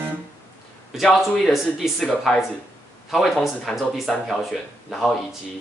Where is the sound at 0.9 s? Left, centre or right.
Centre.